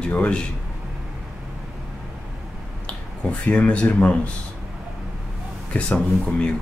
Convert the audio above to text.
De hoje, confio em meus irmãos, que são um comigo.